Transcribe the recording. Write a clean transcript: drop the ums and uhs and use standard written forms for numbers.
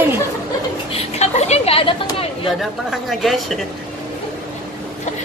Katanya nggak ada tengahnya. Nggak ada tengahnya, guys.